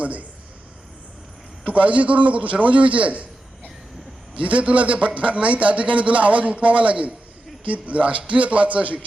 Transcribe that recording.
मध्ये. तू काळजी करू नको, तू श्रमजीवीची आहेस. जिथे तुला ते पटणार नाही त्या ठिकाणी तुला आवाज उठवावा लागेल की राष्ट्रीयत्वाचं शिक्षण.